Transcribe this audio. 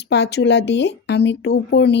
Spatula দিয়ে আমি একটু উপর।